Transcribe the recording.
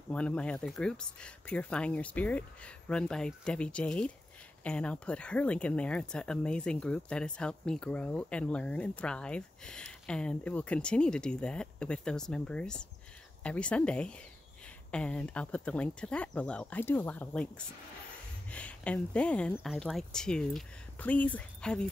One of my other groups, Purifying Your Spirit, run by Debbie Jade. And I'll put her link in there. It's an amazing group that has helped me grow and learn and thrive. And it will continue to do that with those members every Sunday. And I'll put the link to that below. I do a lot of links. And then I'd like to please have you